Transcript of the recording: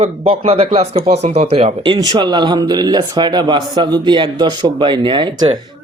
বকনা দেখলে আজকে পছন্দ হতেই হবে। ইনশাল্লাহ আলহামদুলিল্লাহ। 6টা বাচ্চা যদি এক দর্শক ভাই নেয়,